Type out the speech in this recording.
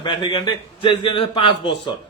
Battery guarantee, chassis guarantee 5 বছর।